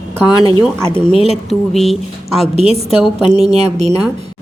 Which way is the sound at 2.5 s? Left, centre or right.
Right.